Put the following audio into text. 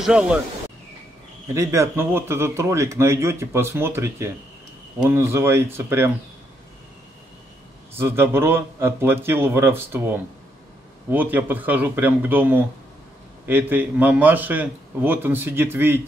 Лежала. Ребят, ну вот этот ролик найдете, посмотрите. Он называется прям «За добро отплатил воровством». Вот я подхожу прям к дому этой мамаши. Вот он сидит, видите.